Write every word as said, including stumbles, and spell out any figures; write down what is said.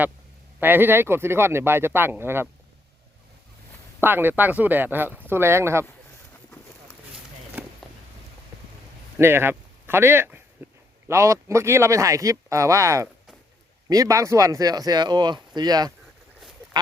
แต่ที่ใช้กรดซิลิคอนเนี่ยใบจะตั้งนะครับ ตั้งเนี่ยตั้งสู้แดดนะครับ สู้แรงนะครับ นี่ครับ คราวนี้ เราเมื่อกี้เราไปถ่ายคลิปเอ่อว่า มีบางส่วนเสียเสียโอเสีย